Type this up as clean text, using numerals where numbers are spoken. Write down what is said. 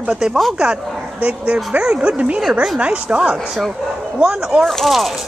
But they've all got, they're very good demeanor, very nice dogs. So one or all.